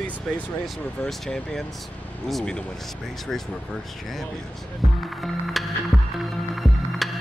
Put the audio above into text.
Space Race Reverse Champions. This will be the winner. Space Race Reverse Champions.